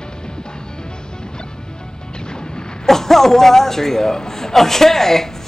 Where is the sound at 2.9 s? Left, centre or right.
Centre.